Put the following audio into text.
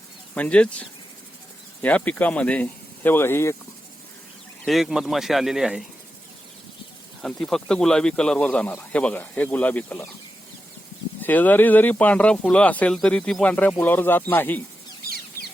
म्हणजेच या पिकामध्ये हे बघा, हे एक मधमाशी आलेली आहे आणि ती फक्त गुलाबी कलरवर जाणार. हे बघा, हे गुलाबी कलर. शेजारी जरी पांढरा फुलं असेल तरी ती पांढऱ्या फुलावर जात नाही.